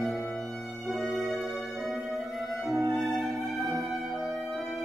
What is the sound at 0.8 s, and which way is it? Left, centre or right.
Music, centre.